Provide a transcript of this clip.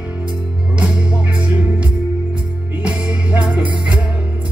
I really want to be some kind of friend.